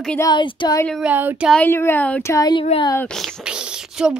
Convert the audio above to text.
Okay, that is toilet roll, toilet roll, toilet roll. So.